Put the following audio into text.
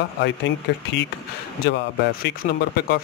I think ठीक जवाब है। 6 नंबर पे।